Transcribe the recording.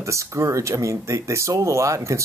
The Scourge, I mean, they sold a lot and